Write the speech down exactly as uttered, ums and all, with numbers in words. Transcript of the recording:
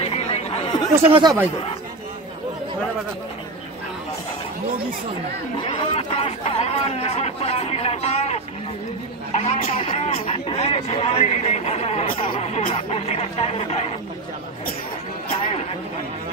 कोसँग छ भाइको?